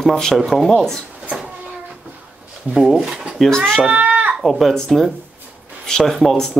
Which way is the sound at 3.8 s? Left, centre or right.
Right.